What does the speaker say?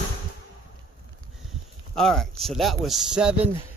All right, so that was 7.